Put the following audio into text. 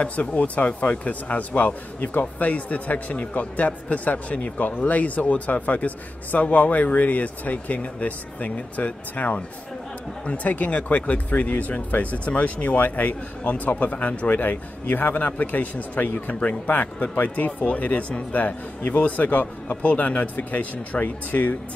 Types of autofocus as well. You've got phase detection, you've got depth perception, you've got laser autofocus. So Huawei really is taking this thing to town. And taking a quick look through the user interface, it's EmotionUI 8 on top of Android 8. You have an applications tray you can bring back, but by default it isn't there. You've also got a pull down notification tray to